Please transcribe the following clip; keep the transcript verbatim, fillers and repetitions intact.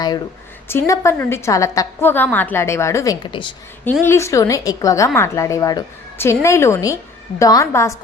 నాయుడు. చిన్నప్పటి నుండి చాలా తక్కువగా మాట్లాడేవాడు వెంకటేష్. ఇంగ్లీష్లోనే ఎక్కువగా మాట్లాడేవాడు. చెన్నైలోని డాన్ బాస్కో.